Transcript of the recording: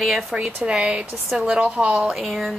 Video for you today, just a little haul and